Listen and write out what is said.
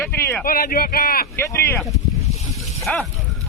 33, 33, હા.